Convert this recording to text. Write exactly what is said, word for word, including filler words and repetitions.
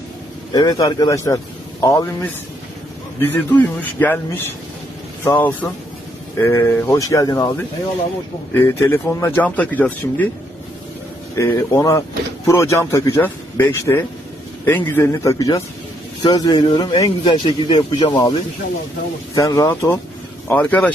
Evet arkadaşlar, abimiz bizi duymuş, gelmiş. Sağ olsun. Ee, hoş geldin abi. Eyvallah abi, hoş bulduk. Ee, telefonuna cam takacağız şimdi. Ee, ona pro cam takacağız. beş T. En güzelini takacağız. Söz veriyorum, en güzel şekilde yapacağım abi. İnşallah, sağ olun. Sen rahat ol. Arkadaş.